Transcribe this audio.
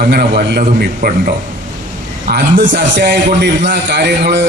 അങ്ങനെ വല്ലതും ഇപ്പുണ്ടോ? അന്ന് ചർച്ചയായിക്കൊണ്ടിരുന്ന കാര്യങ്ങൾ.